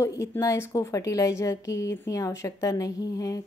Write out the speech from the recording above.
तो इतना इसको फर्टिलाइज़र की इतनी आवश्यकता नहीं है।